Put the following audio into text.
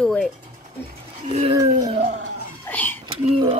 Do it.